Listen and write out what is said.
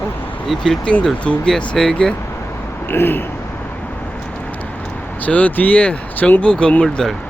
이 빌딩들 두 개, 세 개. 저 뒤에 정부 건물들.